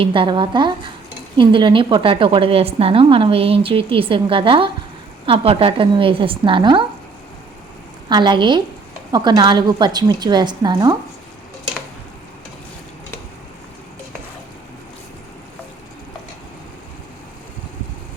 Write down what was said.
తర్వాత ఇందులోనే పొటాటో కూడా వేస్తున్నాను. మనం వేయించి తీసాం కదా, ఆ పొటాటోని వేసేస్తున్నాను. అలాగే ఒక 4 పచ్చిమిర్చి వేస్తున్నాను.